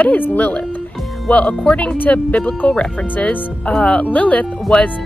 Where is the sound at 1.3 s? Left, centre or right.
Left.